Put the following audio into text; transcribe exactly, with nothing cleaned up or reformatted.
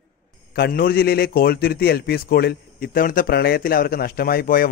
കണ്ണൂർ ജില്ലയിലെ കോൾത്തുരുത്തി L P സ്കൂളിൽ ഇത്തവണത്തെ പ്രളയത്തിൽ അവർക്ക് നഷ്ടമായി പോയ.